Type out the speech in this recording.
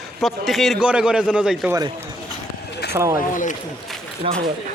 প্রত্যেকের ঘরে ঘরে যেন যাইতে পারে। আসসালামু আলাইকুম।